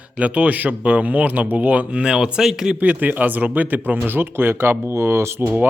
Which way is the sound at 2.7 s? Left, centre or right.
Right.